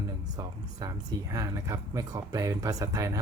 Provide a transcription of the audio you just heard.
1 2 3 4 5 นะครับ ไม่ขอแปลเป็นภาษาไทยนะ